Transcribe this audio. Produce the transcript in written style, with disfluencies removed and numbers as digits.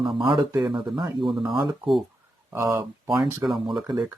ಮಾಡುತ್ತೆ ಅನ್ನೋದನ್ನ ಈ ಒಂದು ನಾಲ್ಕು ಪಾಯಿಂಟ್ಸ್ ಗಳ ಮೂಲಕ ಲೇಖಕ.